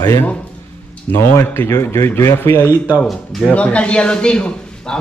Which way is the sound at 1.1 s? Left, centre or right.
Left.